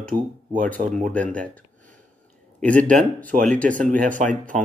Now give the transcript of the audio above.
Two words or more than that. Is it done? So alliteration we have found.